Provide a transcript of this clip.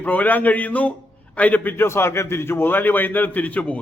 Programme കഴിയുന്നു, അതിന്റെ പിറ്റേ ദിവസം ആൾക്കാർ തിരിച്ചു പോകുന്നു, അല്ലെങ്കിൽ വൈകുന്നേരം തിരിച്ചു പോകുന്നു.